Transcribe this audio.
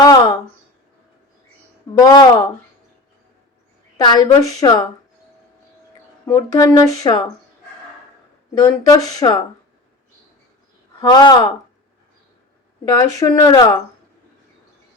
ব, তালবস্য, মূর্ধন্যস্য, দন্তস্য, হ, ডয় শূন্য র।